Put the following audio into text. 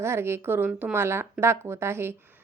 घारगे करून तुम्हाला दाखवत आहे.